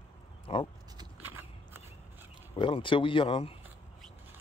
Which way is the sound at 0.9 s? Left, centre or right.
Centre.